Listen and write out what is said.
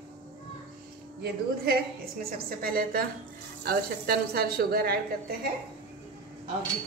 ये दूध है, इसमें सबसे पहले तो आवश्यकता अनुसार शुगर ऐड करते हैं और।